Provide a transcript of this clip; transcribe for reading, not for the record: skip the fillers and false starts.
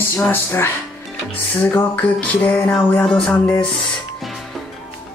しました。すごく綺麗なお宿さんです。